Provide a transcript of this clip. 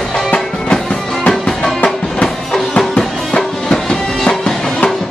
(no speech)